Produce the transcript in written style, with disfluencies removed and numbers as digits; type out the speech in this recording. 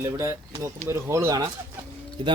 ഇവിടെ നോക്കുമ്പോൾ ഒരു ഹോള് കാണാം.